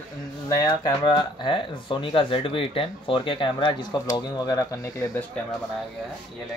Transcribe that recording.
नया कैमरा है सोनी का ZV-E10 4K camera, जिसको व्लॉगिंग वगैरह करने के लिए बेस्ट कैमरा बनाया गया है। ये।